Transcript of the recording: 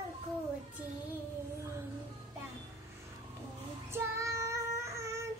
Ku cinta, pujaan.